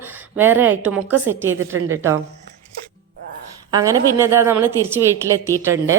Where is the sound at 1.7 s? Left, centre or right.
Right.